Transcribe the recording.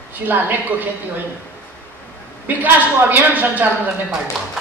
शिलालेखको खेती होइन, विकासको अभियान सञ्चालन गर्ने पार्टी हो।